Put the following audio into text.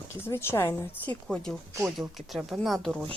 Звичайно, ці поділки треба на дорожчі.